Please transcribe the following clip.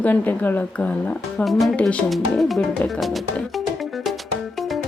ಗಂಟೆಗಳ ಕಾಲ ಫರ್ಮೆಂಟೇಷನ್ಗೆ ಬಿಡಬೇಕಾಗತ್ತೆ.